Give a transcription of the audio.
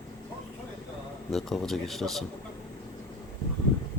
내 꺼지기 싫었어.